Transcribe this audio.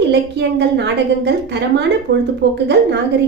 இலக்கியங்கள், நாடகங்கள், தரமான பொழுதுபோக்குகள், நாகரிக.